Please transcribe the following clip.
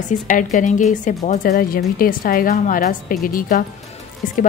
Add करेंगे, इससे बहुत ज़्यादा यमी टेस्ट आएगा हमारा स्पेगेटी का। इसके बाद।